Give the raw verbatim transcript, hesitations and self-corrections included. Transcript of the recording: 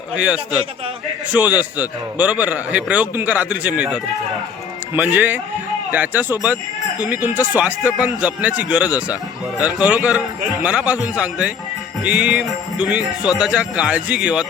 हे असतात, शोज असतात, बरोबर? हे प्रयोग तुमका रात्रीचे मिळतात, म्हणजे त्याच्यासोबत तुम्ही तुमचं स्वास्थ्य पण जपण्याची गरज असा. तर खरोखर मनापासून सांगतोय की तुम्ही स्वतःच्या काळजी घेवा.